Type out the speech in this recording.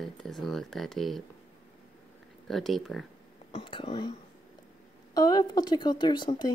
It doesn't look that deep. Go deeper. I'm going. Oh, I'm about to go through something.